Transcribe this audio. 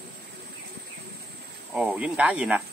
Ồ, dính cá gì nè.